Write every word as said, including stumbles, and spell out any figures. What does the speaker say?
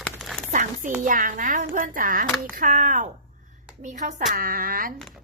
สั่งสี่อย่างนะเพื่อนๆจ๋า มีข้าว มีข้าวสาร